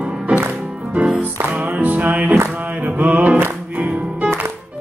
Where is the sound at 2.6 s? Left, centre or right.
Right.